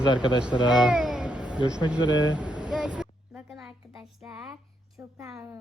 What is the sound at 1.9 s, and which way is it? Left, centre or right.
Speech, centre.